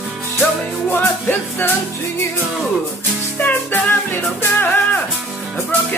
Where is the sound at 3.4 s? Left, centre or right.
Left.